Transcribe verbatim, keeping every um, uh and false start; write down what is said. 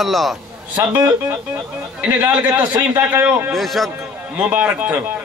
الله. سڀ ان ڳالهه کي تسليم ٿا ڪيو؟ بيشڪ. مبارڪ اٿو.